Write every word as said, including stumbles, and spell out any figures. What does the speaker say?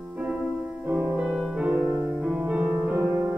(no speech)